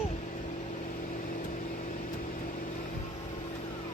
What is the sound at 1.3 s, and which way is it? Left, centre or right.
Vehicle, left.